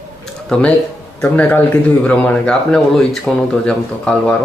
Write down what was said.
તો મેં તમને કાલ કીધું એ પ્રમાણે કે આપને ઓલો હિંચકો નહોતો જમતો કાલવાળો.